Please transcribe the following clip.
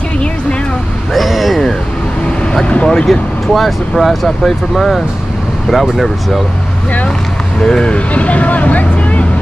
2 years now. Man, I could probably get twice the price I paid for mine, but I would never sell it. No? No. Have you done a lot of work to it?